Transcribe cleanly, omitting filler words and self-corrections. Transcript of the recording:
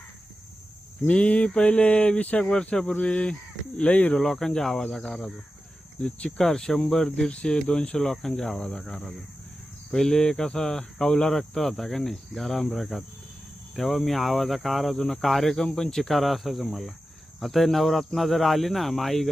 मी पहिले 20 एक वर्षापूर्वी लई हिरो लोकांच्या आवाजा करायचो, म्हणजे चिकार 100, 150, 200 लोकांच्या आवाजा करायचो. पहिले कसा कौला रक्त होता का नाही गरम रकात, तेव्हा मी आवाजा करायचो ना, कार्यक्रम पण चिकार असायचं मला. आता हे नवरत्ना जर आली ना माई.